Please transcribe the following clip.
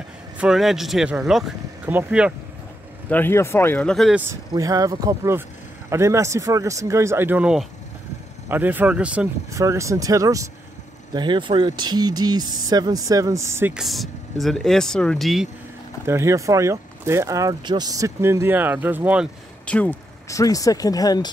For an agitator. Look, come up here. They're here for you. Look at this. We have a couple of, are they Massey Ferguson, guys? I don't know. Are they Ferguson? Ferguson tethers? They're here for you. TD776. Is it S or D? They're here for you. They are just sitting in the yard. There's 1, 2, 3 second-hand.